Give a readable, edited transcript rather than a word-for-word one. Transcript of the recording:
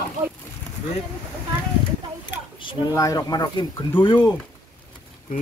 Bismillahirrahmanirrahim. Genduyu.